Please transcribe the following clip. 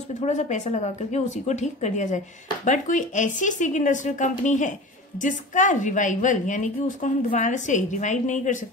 उस पर थोड़ा सा पैसा लगा करके उसी को ठीक कर दिया जाए। बट कोई ऐसी सिक इंडस्ट्रियल कंपनी है जिसका रिवाइवल, यानी कि उसको हम दोबारा से रिवाइव नहीं कर सकते।